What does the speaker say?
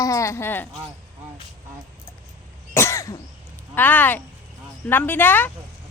হ্যাঁ হ্যাঁ, আয়, নামবি না?